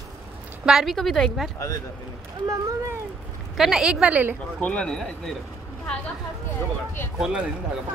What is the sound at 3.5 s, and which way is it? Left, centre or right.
Speech, centre.